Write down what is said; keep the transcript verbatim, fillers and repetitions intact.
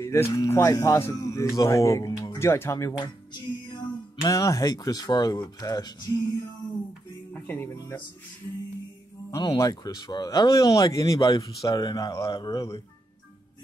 This quite possibly It was a horrible movie. Did you like Tommy Boy? Man, I hate Chris Farley with passion. I can't even know. I don't like Chris Farley. I really don't like anybody from Saturday Night Live, really.